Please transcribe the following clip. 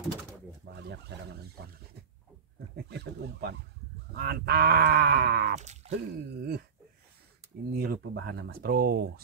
Aduh, banyak cadangan umpan. Umpan. Mantap. Ini rupa bahan Mas Bro.